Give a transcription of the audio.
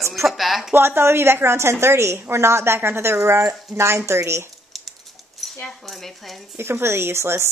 When we get back. Well, I thought we'd be back around 10:30. We're not back around 10:30. We're around 9:30. Yeah. Well, I made plans. You're completely useless.